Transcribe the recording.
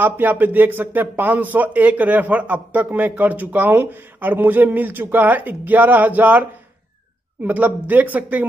आप यहाँ पे देख सकते हैं 501 रेफर अब तक मैं कर चुका हूँ और मुझे मिल चुका है 11,000। मतलब देख सकते हैं।